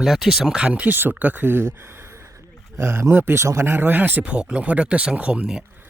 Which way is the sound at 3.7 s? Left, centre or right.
Right.